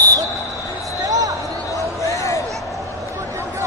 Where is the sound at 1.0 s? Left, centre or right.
Right.